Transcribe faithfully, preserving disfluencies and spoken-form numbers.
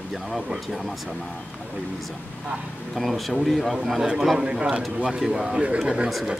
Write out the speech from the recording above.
Vijana wao kuwatia hamasa na kuwahimiza. Kama halmashauri au kwa maana ya club na utaratibu wake wa kutoa bonus za.